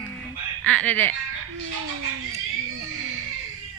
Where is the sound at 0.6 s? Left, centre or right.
Centre.